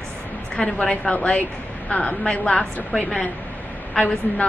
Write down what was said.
It's kind of what I felt like. My last appointment, I was not